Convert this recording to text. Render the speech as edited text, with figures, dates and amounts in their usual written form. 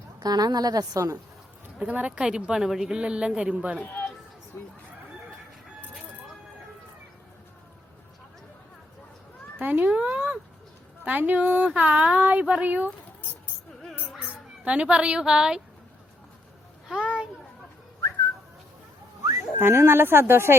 കാണാൻ നല്ല രസമാണ്. ഇതൊക്കെ നിറയെ കരിമ്പാണ്, വഴികളിലെല്ലാം കരിമ്പാണ്. തനു, തനു ഹായ് പറയൂ. തനു പറയൂ ഹായ്. ഹായ്. തനു നല്ല സന്തോഷായി.